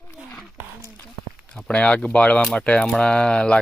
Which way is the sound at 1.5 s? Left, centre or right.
Left.